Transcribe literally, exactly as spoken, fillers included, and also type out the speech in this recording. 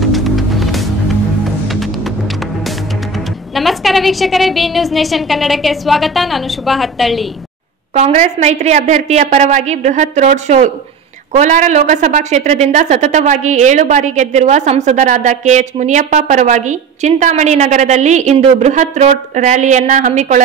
ನಮಸ್ಕಾರ ವೀಕ್ಷಕರೇ, B news nation ಕನ್ನಡಕ್ಕೆ ಸ್ವಾಗತ. ನಾನು ಶುಭಾ ಹತ್ತಳ್ಳಿ. ಕಾಂಗ್ರೆಸ್ ಮೈತ್ರಿ ಅಭ್ಯರ್ಥಿಯ ಪರವಾಗಿ ಬೃಹತ್ ರೋಡ್ ಶೋ. ಕೋಲಾರ ಲೋಕಸಭಾ ಕ್ಷೇತ್ರದಿಂದ ಸತತವಾಗಿ ಏಳು ಬಾರಿ ಗೆದ್ದಿರುವ ಸಂಸದರಾದ ಕೆಎಚ್ ಮುನಿಯಪ್ಪ ಪರವಾಗಿ ಚಿಂತಾಮಣಿ ನಗರದಲ್ಲಿ ಇಂದು ಬೃಹತ್ ರೋಡ್ ರ್ಯಾಲಿಯನ್ನ ಹಮ್ಮಿಕೊಳ್ಳ.